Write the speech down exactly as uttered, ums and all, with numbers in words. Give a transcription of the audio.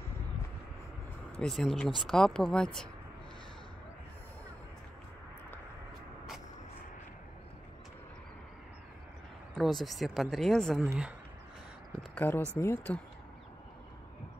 Везде нужно вскапывать. Розы все подрезаны. Но пока роз нету.